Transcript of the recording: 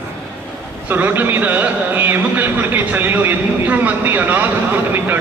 So రోడ్ల మీద ఈ ఎముకలు కొరికే చలిలో ఎంతో మంది అనాథలు కొట్టుమిట్టాడుతున్నారు.